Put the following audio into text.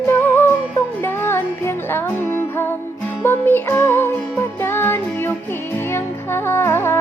น้องต้องเดินเพียงลำพังบ่มีอ้ายมาเดินอยู่เคียงข้า